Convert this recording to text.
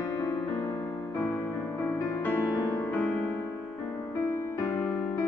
(no speech)